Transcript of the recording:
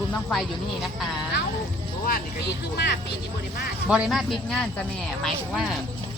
บุญบั้งไฟอยู่นี่นะคะ เอ้า ปีคือมาปีนี้บ่ได้มา บริมาติดงานจ้ะแม่ หมายถึงว่า